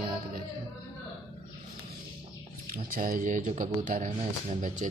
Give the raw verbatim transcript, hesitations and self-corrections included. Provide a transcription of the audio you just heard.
आँख देखें। अच्छा, ये जो कबूतर है ना, इसने बच्चे।